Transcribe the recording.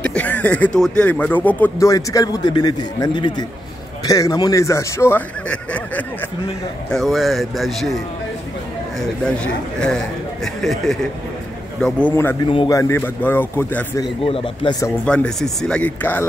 Totelema donc etikali kutu ebele te, nandimi te. Père, namoni eza chaud. Ouais, danger. Danger. Donc bomona bino moko ya nde bato bayo kota ya Ferre Gola, baplace ya kovanda esi esilaki kala.